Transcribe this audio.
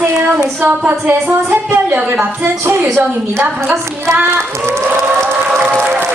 안녕하세요. 백수 아파트에서 샛별 역을 맡은 최유정입니다. 반갑습니다.